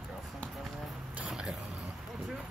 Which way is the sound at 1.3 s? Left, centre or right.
Centre.